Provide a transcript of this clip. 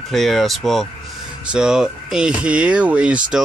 Player as well. So in here we install.